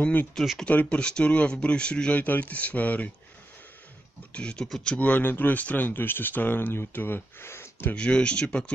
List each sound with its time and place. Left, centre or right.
0.0 s speech: left
0.3 s speech: centre
0.7 s speech: centre
4.3 s speech: centre
4.9 s speech: centre
7.9 s speech: centre